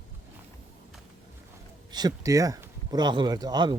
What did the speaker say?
Şıp diye bırakıverdi. Abi.